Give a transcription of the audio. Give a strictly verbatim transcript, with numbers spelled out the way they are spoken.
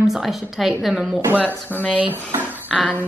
That I should take them and what works for me, and